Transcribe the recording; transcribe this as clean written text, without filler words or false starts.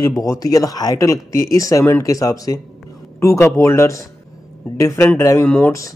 जो बहुत ही ज़्यादा हाईटेक लगती है इस सेगमेंट के हिसाब से। 2 cup holders, different driving modes।